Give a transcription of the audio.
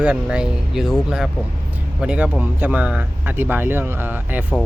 พื่อนใน YouTube นะครับผม วันนี้ก็ผมจะมาอธิบายเรื่องAirflow.